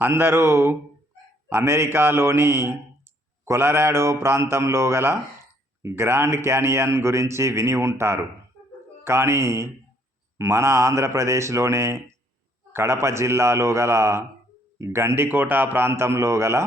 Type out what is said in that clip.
అందరూ అమెరికాలోని కొలరాడో ప్రాంతంలో గల గ్రాండ్ క్యానియన్ గురించి విని ఉంటారు. కానీ మన ఆంధ్రప్రదేశ్లోనే కడప జిల్లాలో గల గండికోట ప్రాంతంలో గల.